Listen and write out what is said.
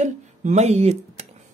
الميت.